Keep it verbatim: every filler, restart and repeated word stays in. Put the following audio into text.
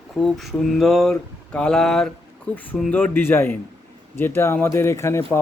খুব সুন্দর কালার, খুব সুন্দর ডিজাইন, যেটা আমাদের এখানে পাওয়া।